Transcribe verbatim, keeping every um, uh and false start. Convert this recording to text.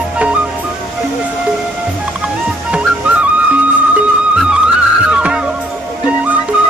(no speech)